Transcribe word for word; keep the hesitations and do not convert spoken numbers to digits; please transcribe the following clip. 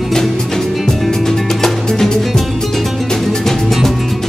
(no speech)